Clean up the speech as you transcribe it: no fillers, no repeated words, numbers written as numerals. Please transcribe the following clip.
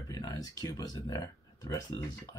Islands, Cuba's in there. The rest of those